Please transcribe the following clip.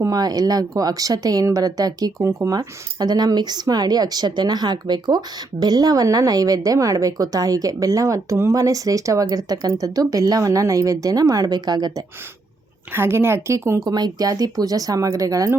ಎಲ್ಲ ಅಕ್ಷತೆ ಏನು ಬರುತ್ತೆ, ಅಕ್ಕಿ ಕುಂಕುಮ ಅದನ್ನು ಮಿಕ್ಸ್ ಮಾಡಿ ಅಕ್ಷತೆನ ಹಾಕಬೇಕು. ಬೆಲ್ಲವನ್ನು ನೈವೇದ್ಯ ಮಾಡಬೇಕು ತಾಯಿಗೆ. ಬೆಲ್ಲ ತುಂಬಾ ಶ್ರೇಷ್ಠವಾಗಿರ್ತಕ್ಕಂಥದ್ದು. ಬೆಲ್ಲವನ್ನು ನೈವೇದ್ಯನ ಮಾಡಬೇಕಾಗತ್ತೆ. ಹಾಗೆಯೇ ಅಕ್ಕಿ, ಕುಂಕುಮ ಇತ್ಯಾದಿ ಪೂಜಾ ಸಾಮಗ್ರಿಗಳನ್ನು.